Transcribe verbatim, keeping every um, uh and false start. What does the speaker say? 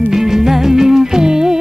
能不。